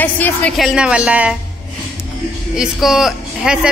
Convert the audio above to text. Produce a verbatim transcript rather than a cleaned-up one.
C S में खेलने वाला है, इसको है।